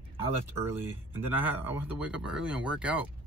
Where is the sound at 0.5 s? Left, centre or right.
Centre.